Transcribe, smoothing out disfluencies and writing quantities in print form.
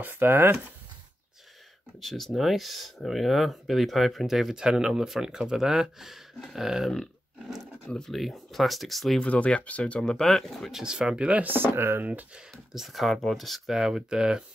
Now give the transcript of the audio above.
Off there, which is nice. There we are. Billie Piper and David Tennant on the front cover there. Lovely plastic sleeve with all the episodes on the back, which is fabulous. And there's the cardboard disc there with the